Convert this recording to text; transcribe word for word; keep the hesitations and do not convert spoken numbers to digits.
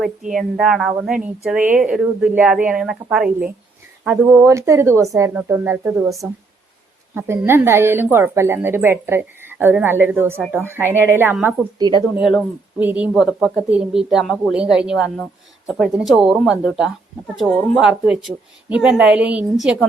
പറ്റി, എന്താണാവുന്ന എണീച്ചതേ ഒരു ഇതില്ലാതെയാണ് എന്നൊക്കെ പറയില്ലേ, അതുപോലത്തെ ഒരു ദിവസമായിരുന്നു കേട്ടോ ഇന്നലത്തെ ദിവസം. അപ്പം ഇന്ന് എന്തായാലും കുഴപ്പമില്ല, എന്നൊരു ബെറ്റർ ഒരു നല്ലൊരു ദിവസം കേട്ടോ. അതിനിടയിൽ അമ്മ കുട്ടിയുടെ തുണികളും വിരിയും പുതപ്പൊക്കെ തിരുമ്പിയിട്ട് അമ്മ കുളിയും കഴിഞ്ഞ് വന്നു. അപ്പോഴത്തേന് ചോറും വന്നു കേട്ടോ. അപ്പോൾ ചോറും വാർത്ത് വെച്ചു. ഇനിയിപ്പോൾ എന്തായാലും ഇഞ്ചിയൊക്കെ.